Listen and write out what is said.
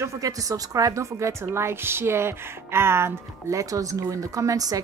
Don't forget to subscribe, don't forget to like, share, and let us know in the comment section.